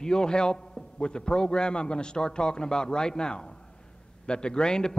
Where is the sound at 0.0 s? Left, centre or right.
Centre.